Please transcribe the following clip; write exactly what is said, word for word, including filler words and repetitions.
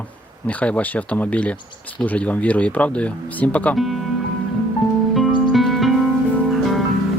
Нехай ваші автомобілі служать вам вірою і правдою. Всім пока!